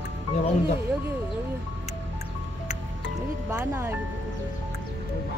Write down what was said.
여기 많아, 여기 물고기.